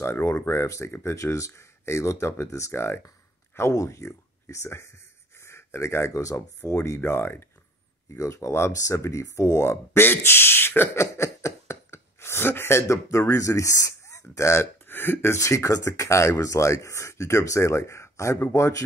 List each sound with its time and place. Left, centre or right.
0.0 s speech: left
8.2 s speech: left
15.3 s speech: left